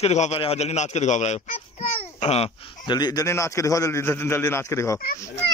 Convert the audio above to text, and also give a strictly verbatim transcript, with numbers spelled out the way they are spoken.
के दिखाओ पहले, हाँ जल्दी नाच के दिखाओ पहले। हाँ जल्दी जल्दी नाच के दिखाओ, जल्दी जल्दी जल्दी नाच के दिखाओ।